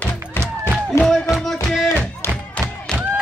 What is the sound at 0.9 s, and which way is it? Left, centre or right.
Music, left.